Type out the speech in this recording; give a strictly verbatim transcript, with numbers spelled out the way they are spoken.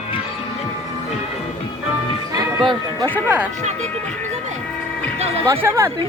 বসাবা বসাবা তুমি।